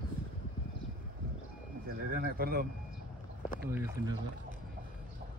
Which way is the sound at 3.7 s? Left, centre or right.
Centre.